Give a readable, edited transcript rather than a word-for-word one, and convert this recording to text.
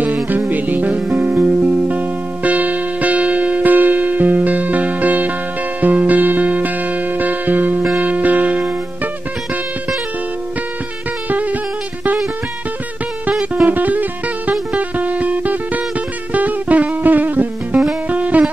Kippe leydi.